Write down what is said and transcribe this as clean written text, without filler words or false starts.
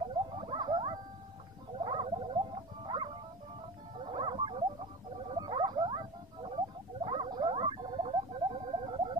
(no speech)